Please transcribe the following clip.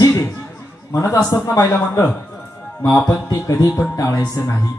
दे म्हणत असतात ना महिला मंडळ, मग आपण ते कधी पण टाळायचं नाही.